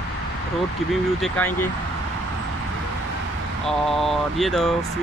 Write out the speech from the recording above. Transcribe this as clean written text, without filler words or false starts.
Road की भी view दिखाएंगे। और ये।